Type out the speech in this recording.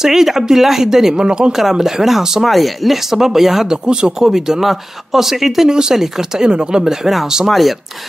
Saciid Cabdilaahi Deni ma noqon karaa madaxweynaha Soomaaliya? Lix sabab ayaa hadda kuusoo koobi doonaa oo Saciid Deni u sahli karta inuu noqdo madaxweynaha Soomaaliya.